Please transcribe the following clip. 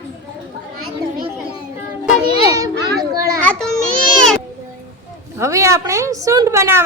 હવે આપણે સૂંઢ બનાવવા.